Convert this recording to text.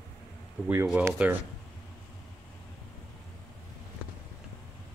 The wheel well there.